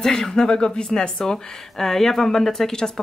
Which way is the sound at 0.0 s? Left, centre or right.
Centre.